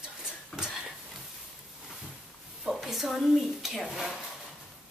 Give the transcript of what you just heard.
Focus on me, camera.